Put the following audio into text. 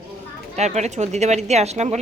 তারপরে সর্দিদের বাড়ি দিয়ে আসলাম বলে।